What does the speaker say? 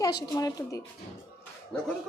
আসো, তোমার একটু দিই। না, করো।